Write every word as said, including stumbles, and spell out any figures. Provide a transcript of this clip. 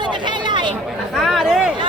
จะแค่ใหญ่ ฆ่าดิ